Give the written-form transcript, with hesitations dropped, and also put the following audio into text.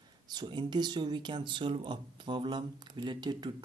So in this way we can solve a problem related to